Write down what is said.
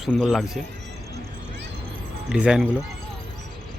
সুন্দর লাগছে ডিজাইনগুলো।